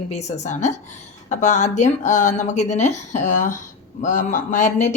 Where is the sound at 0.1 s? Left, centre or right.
Left.